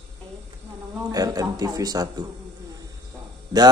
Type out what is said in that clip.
LMTV 1.